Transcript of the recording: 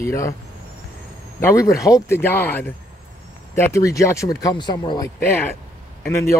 Now, we would hope to God that the rejection would come somewhere like that, and then the